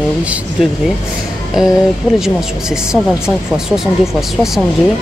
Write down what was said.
Oui, degrés. Pour les dimensions, c'est 125 x 62 x 62.